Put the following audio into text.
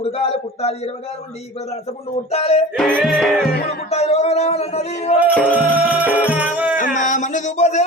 ఉడకాలి పుట్టాలి 20 మంది రసపుండు పుట్టాలి పుట్టాలి రోగం రావాలన్నది. అమ్మా మన్ను.